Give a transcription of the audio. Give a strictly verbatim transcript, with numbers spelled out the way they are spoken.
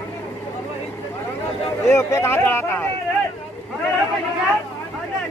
ए पे कहाँ चढ़ाता है?